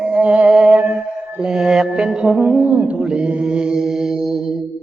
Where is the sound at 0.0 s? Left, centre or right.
Centre.